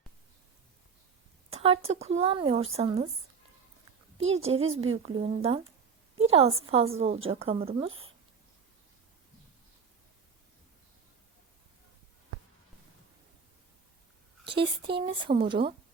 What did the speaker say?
Tartı kullanmıyorsanız bir ceviz büyüklüğünden biraz fazla olacak hamurumuz. Kestiğimiz hamuru